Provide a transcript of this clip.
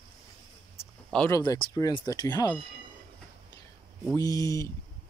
Out of the experience that we have, we